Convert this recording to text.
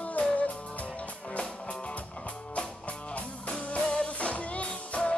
You could have a steam.